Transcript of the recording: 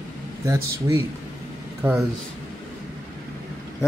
That's sweet, because